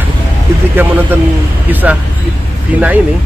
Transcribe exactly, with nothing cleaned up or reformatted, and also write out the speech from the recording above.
Ketika menonton kisah Vina ini.